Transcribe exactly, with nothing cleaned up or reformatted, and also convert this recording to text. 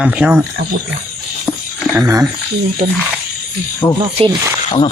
พี่น้อง อาวุธเหรอ หันหัน นี่ไงตัวนี้ โอ้ นอกเส้น ออกนอก